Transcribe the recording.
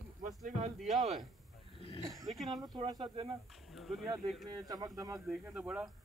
मसले का हल दिया हुआ है, लेकिन हम लोग थोड़ा सा जो है ना दुनिया देख रहे हैं, चमक धमक देख रहे हैं, तो बड़ा।